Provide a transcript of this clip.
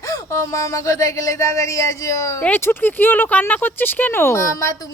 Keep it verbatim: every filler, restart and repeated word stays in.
ও মামা, কোথায় গেলে? তাড়াতাড়ি আসো। এই ছুটকি, কি হলো? কান্না করছিস কেন? মামা, তুমি।